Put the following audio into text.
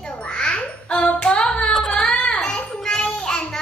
Opo, Mama! That's my, ano,